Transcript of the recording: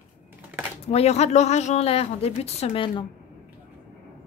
Ouais, il y aura de l'orage en l'air en début de semaine.